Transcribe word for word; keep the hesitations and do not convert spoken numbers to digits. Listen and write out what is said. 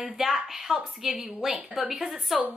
And that helps give you length. But because it's so